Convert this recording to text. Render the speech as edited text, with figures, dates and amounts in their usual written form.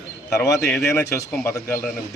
తర్వాత ఏదైనా చేసుకొని బతకగలరనే.